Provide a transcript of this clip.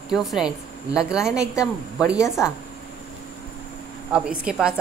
क्यों फ्रेंड्स, लग रहा है ना एकदम बढ़िया सा। अब इसके पास।